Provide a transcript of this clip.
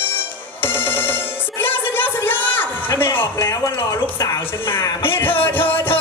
สุดยอดสุดยอดสุดยอด ฉันบอกแล้วว่ารอลูกสาวฉันมา นี่เธอเธอเธอ